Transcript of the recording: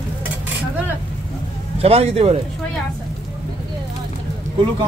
أقول لك. شبان كتير بره. شوية عسل. كله.